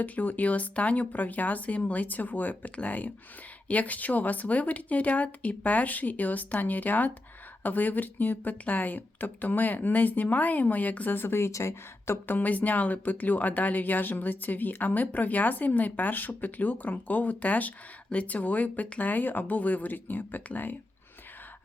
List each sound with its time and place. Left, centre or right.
0.0 s speech: left
12.3 s speech: left